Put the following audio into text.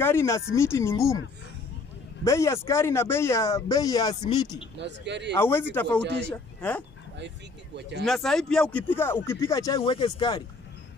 Sukari na simiti ni ngumu. Bei ya sukari na bei ya simiti Na sukari hauwezi tofautisha, eh? Haifiki kwa chai. Na sahii pia ukipika chai uweke sukari.